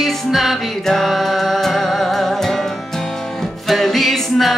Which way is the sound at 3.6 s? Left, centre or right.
Centre.